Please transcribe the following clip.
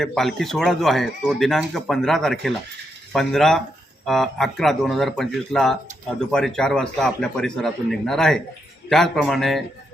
पालखी सोहळा जो आहे तो दिनांक 15 तारखेला 15/11/2025ला दुपारी 4 वाजता आपल्या परिसरातून निघणार आहे. त्याचप्रमाणे.